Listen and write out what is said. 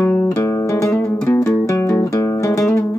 (no speech)